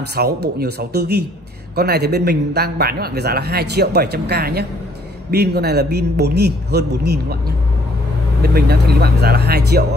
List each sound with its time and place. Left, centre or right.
0.2 s a man's voice: right